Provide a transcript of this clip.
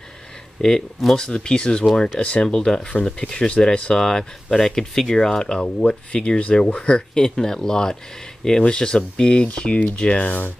Most of the pieces weren't assembled from the pictures that I saw, but I could figure out what figures there were in that lot. It was just a big, huge